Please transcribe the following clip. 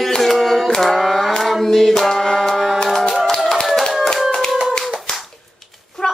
축하합니다.